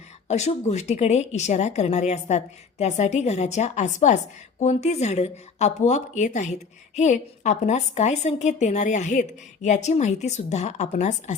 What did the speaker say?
अशुभ गोष्टीकडे इशारा करणारे असतात. त्यासाठी घराच्या आसपास कोणती झाडं आपोआप येत आहेत, हे आपणास काय संकेत देणारे आहेत याची माहितीसुद्धा आपणास.